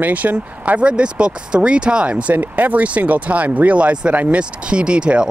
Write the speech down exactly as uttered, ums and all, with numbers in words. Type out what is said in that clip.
I've read this book three times and every single time realized that I missed key details.